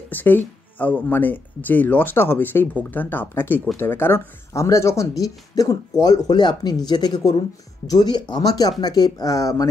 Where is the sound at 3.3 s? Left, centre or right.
Left.